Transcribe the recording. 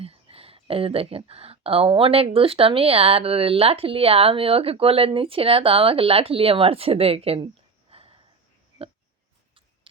এই যে দেখেন অনেক দুষ্টামি, আর লাঠি নিয়ে আমি ওকে কোলে নিচ্ছি না, তো আমাকে লাঠি নিয়ে মারছে দেখেন।